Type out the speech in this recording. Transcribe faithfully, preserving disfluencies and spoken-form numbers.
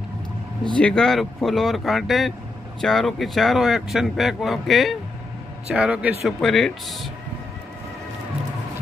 जिगर, फूल और कांटे, चारों के चारों action pack, okay, चारों के सुपर हिट्स।